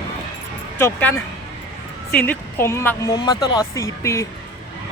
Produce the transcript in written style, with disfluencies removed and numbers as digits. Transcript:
จบกัน สิ่งที่ผมหมักหมมมาตลอด 4 ปี